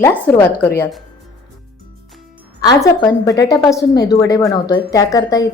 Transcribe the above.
सुरुवात करूयात. आज आपण बटाट्यापासून मेदूवडे बनवतोय, त्याकरता.